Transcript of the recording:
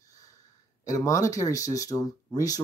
In a monetary system, resources